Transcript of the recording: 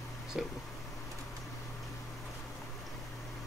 So.